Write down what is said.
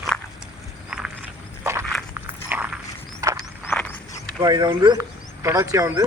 இப்போ இதை வந்து தொடர்ச்சியாக வந்து.